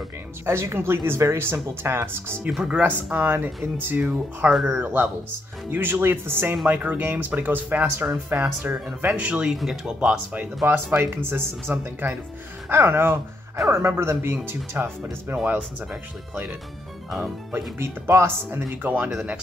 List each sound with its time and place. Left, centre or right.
0.5 s speech: right
2.5 s speech: centre
2.8 s speech: right
4.5 s speech: centre
4.7 s speech: right
6.5 s speech: centre
9.9 s speech: centre
17.7 s speech: right
19.0 s speech: centre